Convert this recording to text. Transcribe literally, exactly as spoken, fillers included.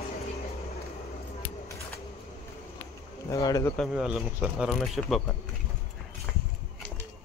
या गाड्याचं कमी झालं नुकसान. अरे नशीब बाबा.